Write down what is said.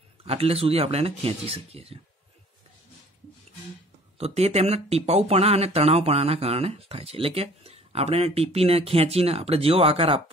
આટલે સુધી આપણે એને ખેંચી શકીએ છીએ. તો તે તેમના ટીપાઉપણા અને તણાવપણાના કારણે થાય છે. એટલે કે આપણે એને ટીપીને, ખેંચીને આપણે જેવો આકાર.